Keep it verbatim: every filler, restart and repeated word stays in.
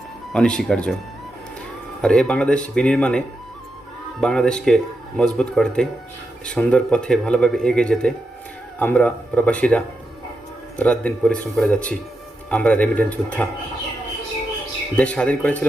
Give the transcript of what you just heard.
অনস্বীকার্য। আর এ বাংলাদেশ বিনির্মাণে বাংলাদেশকে মজবুত করতে, সুন্দর পথে ভালোভাবে এগিয়ে যেতে আমরা প্রবাসীরা রাত দিন পরিশ্রম করে যাচ্ছি। আমরা রেমিটেন্স যোদ্ধা। দেশ স্বাধীন করেছিল।